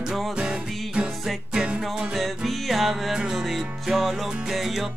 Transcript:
No debí, yo sé que no debí haberlo dicho lo que yo.